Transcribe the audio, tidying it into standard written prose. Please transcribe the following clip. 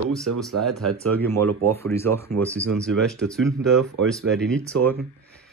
Oh, servus Leute, heute zeige ich mal ein paar von den Sachen, was ich so an Silvester zünden darf. Alles werde ich nicht sagen.